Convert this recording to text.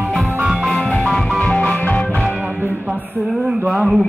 Ela vem passando, arrumando.